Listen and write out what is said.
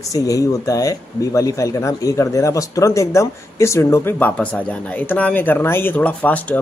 से यही होता है, बी वाली फाइल का नाम ए कर देना, बस तुरंत एकदम इस विंडो पे वापस आ जाना है। इतना हमें करना है। ये थोड़ा फास्ट।